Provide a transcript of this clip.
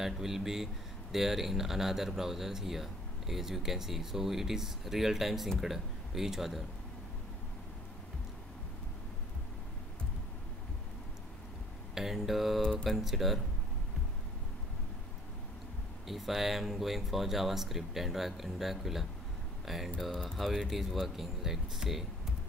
That will be there in another browser here, as you can see. So it is real time synced to each other. And consider if I am going for JavaScript and Dracula, and how it is working. Let's say.